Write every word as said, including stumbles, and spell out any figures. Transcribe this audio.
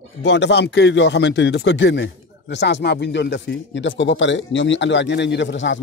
Bon, dafa am këyit yoo xamante ni daf ko génnee recensement bu ñu doon def fii, ñu def ko ba pare, ñoom ñu andiwaat ñeneen ñu def recensement.